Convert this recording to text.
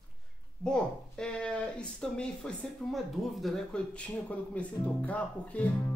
Bom, isso também foi sempre uma dúvida, né, que eu tinha quando eu comecei a tocar, porque